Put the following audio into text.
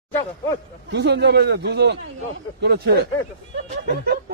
두 손 잡아야 돼, 두 손. 그렇지.